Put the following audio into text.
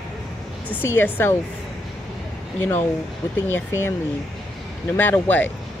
To see yourself, you know, within your family, no matter what.